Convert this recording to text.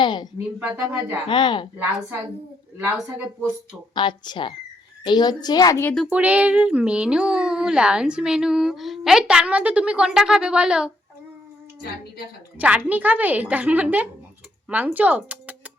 নিম পাতা ভাজা, হ্যাঁ। লাউ শাক, লাউ শাকের পোস্ত। আচ্ছা, এই হচ্ছে আজকে দুপুরের menu, lunch menu. এই তার মধ্যে তুমি কোনটা খাবে বলো? চাটনিটা খাবে। চাটনি খাবে? তার মধ্যে মাংস।